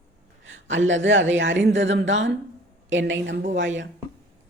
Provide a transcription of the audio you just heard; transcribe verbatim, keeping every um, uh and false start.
அல்லது அதை அறிந்ததும் தான் என்னை நம்புவாயா?